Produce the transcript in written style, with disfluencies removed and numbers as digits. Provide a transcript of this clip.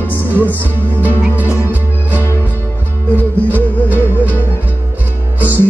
Sido así, te lo diré.